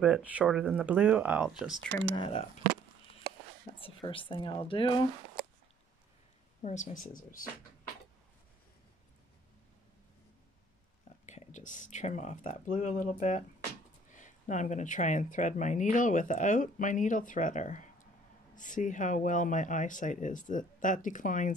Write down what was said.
Bit shorter than the blue, I'll just trim that up. That's the first thing I'll do. Where's my scissors? Okay, just trim off that blue a little bit. Now I'm going to try and thread my needle without my needle threader. See how well my eyesight is. That declines.